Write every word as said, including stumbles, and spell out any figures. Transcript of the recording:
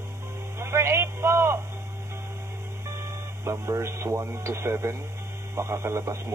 Number eight po. Numbers one to seven, makakalabas.